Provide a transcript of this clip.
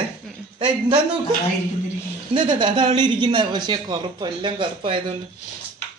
എന്താ നോക്കൂ, എന്താ അതാ അവളിരിക്കുന്ന. പക്ഷെ കറുപ്പെല്ലാം കറുപ്പായതുകൊണ്ട്.